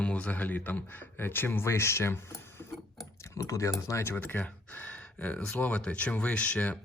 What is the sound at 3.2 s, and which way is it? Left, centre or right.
Speech, left.